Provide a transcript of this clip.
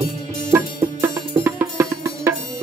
(no speech)